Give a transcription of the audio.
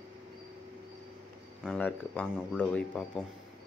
நல்லாயிருக்கு. வாங்க உள்ளே போய் பார்ப்போம்.